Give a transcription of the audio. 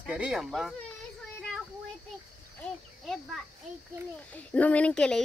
Querían, va. Eso era juguete. No, miren que le